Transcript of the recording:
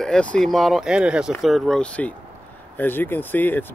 The SE model, and it has a third row seat. As you can see, it's